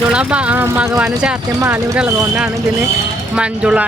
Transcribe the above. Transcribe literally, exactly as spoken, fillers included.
മഞ്ജുള ഭഗവാന് ചാർത്തിയ മാല ഇവിടെ ഉള്ളതുകൊണ്ടാണ് ഇതിന് മഞ്ജുള.